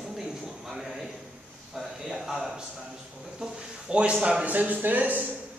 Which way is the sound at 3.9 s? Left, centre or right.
Right.